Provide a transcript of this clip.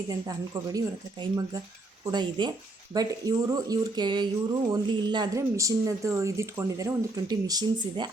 ಇದೆ ಅಂತ ಅಂದ್ಕೋಬೇಡಿ, ಇವ್ರ ಹತ್ರ ಕೈಮಗ್ಗ ಕೂಡ ಇದೆ. ಬಟ್ ಇವರು ಓನ್ಲಿ ಇಲ್ಲ ಆದರೆ ಮಿಷಿನ್ನದು ಇದಿಟ್ಕೊಂಡಿದ್ದಾರೆ. ಒಂದು 20 ಮಿಷಿನ್ಸ್ ಇದೆ.